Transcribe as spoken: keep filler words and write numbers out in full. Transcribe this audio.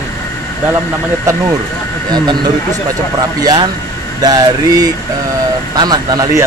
Dalam namanya tanur. Ya, tanur itu semacam perapian dari eh, tanah, tanah liat.